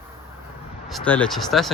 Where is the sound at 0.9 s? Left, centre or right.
Centre.